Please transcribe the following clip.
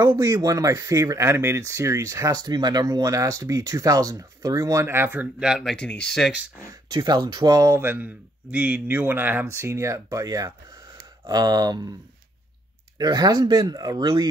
Probably one of my favorite animated series has to be my number one. It has to be 2003 one. After that, 1986, 2012, and the new one I haven't seen yet. But yeah. There hasn't been a really